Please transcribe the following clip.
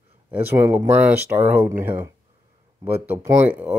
That's when LeBron started holding him. But the point